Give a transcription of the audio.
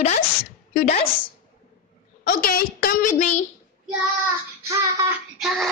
Dance? You dance? Okay, come with me. Yeah.